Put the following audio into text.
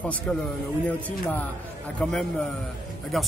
Je pense que le Winner Team a quand même un garçon.